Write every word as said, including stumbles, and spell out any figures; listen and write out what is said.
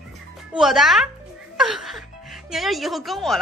我的，娘娘以后跟我了。